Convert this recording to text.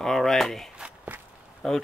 Alrighty.